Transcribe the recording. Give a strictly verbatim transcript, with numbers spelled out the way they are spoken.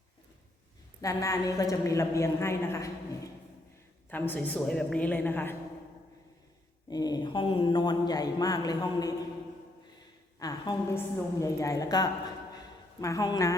ด้านหน้านี้ก็จะมีระเบียงให้นะคะนี่ ทำสวยๆแบบนี้เลยนะคะ นี่ห้องนอนใหญ่มากเลยห้องนี้ อ่ะห้อง bedroom ใหญ่ ๆ แล้วก็ มาห้องน้ำ